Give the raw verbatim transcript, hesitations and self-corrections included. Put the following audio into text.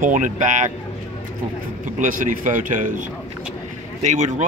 Pulling it back for publicity photos. They would run.